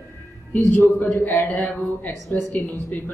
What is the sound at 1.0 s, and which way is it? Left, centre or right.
A man's voice, left.